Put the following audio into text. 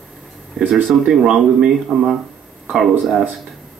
Is there something wrong with me, Ama? Carlos asked.